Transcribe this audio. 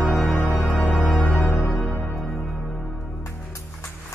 (no speech)